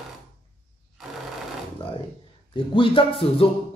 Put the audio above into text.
Đấy. Thì quy tắc sử dụng.